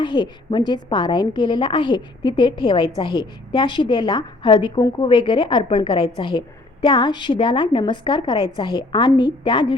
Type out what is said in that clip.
आहे, म्हणजेच पारायण केलेलं आहे, तिथे ठेवायचं आहे. त्या शिद्याला हळदी कुंकू वगैरे अर्पण करायचं आहे. त्या शिद्याला नमस्कार करायचा आहे आणि त्या दिवशी.